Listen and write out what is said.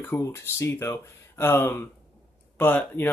Cool to see though. But, you know,